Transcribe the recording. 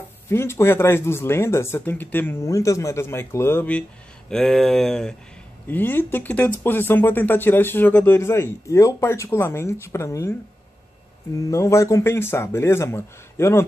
Fim de correr atrás dos lendas, você tem que ter muitas moedas MyClub, e tem que ter disposição para tentar tirar esses jogadores aí. Eu, particularmente, para mim, não vai compensar, beleza, mano? Eu não